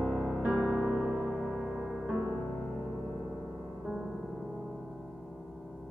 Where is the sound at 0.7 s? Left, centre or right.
Centre.